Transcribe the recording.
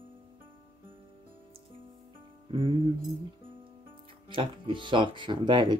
Čak i sočna, velika.